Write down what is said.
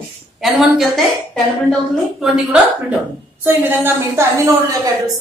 N1 కి వెళ్తే 10 print అవుతుంది, 20 కూడా ప్రింట్ అవుతుంది. సో ఈ విధంగా మిగతా అన్ని నోడ్ల యొక్క అడ్రస్.